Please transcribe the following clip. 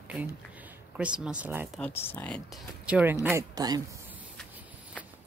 Christmas light outside during night time.